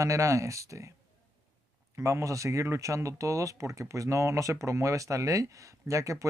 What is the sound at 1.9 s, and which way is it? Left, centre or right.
Speech, right.